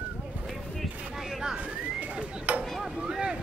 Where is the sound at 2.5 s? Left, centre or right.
Right.